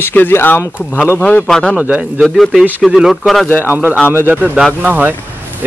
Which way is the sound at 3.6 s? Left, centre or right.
Right.